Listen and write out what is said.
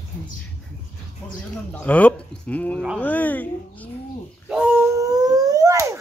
เอิบเฮ้ย โอ้ย